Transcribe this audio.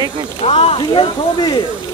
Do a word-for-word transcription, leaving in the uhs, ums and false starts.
Single सौ भी।